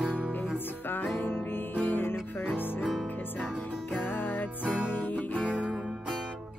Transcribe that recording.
It's fine being a person, 'cause I got to meet you.